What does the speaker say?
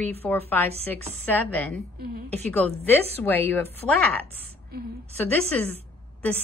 4, 5, 6, 7. If you go this way, you have flats. So this is the